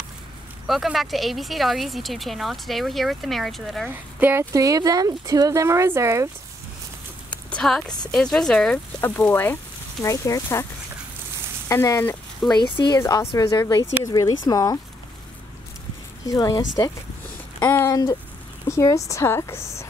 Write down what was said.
Welcome back to ABC Doggies YouTube channel. Today we're here with the marriage litter. There are three of them. Two of them are reserved. Tux is reserved, a boy. Right here, Tux. And then Lacey is also reserved. Lacey is really small. She's holding a stick. And here's Tux.